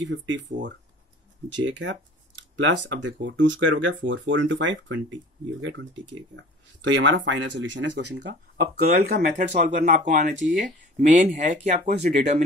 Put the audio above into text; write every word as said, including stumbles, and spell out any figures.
Fifty four j cap plus, अब देखो to square हो गया four, four into five twenty, ये हो गया ट्वेंटी के कैप। तो ये हमारा फाइनल सोल्यूशन है इस क्वेश्चन का। अब कर्ल का मेथड सॉल्व करना आपको आना चाहिए। मेन है कि आपको इस डिटर्मिनेंट।